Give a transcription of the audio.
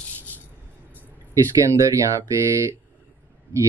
इसके अंदर यहाँ पे ये।